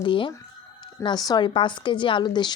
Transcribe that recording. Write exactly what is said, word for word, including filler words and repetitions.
দিয়ে, না সরি, পাঁচ কেজি আলু দেড়শো।